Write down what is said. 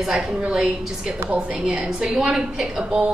I can really just get the whole thing in. So you want to pick a bowl.